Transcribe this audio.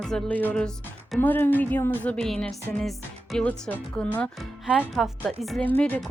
Hazırlıyoruz. Umarım videomuzu beğenirsiniz. Yalı Çapkını her hafta izlenme rekoru.